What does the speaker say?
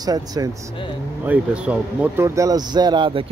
700. É. Aí, pessoal, motor dela zerado aqui.